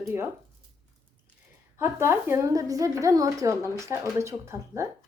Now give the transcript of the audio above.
Duruyor. Hatta yanında bize bir de not yollamışlar. O da çok tatlı.